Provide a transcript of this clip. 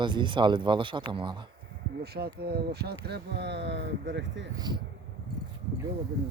З'їсть, але два лошата мала. Лоша треба берегти. Кобила би не.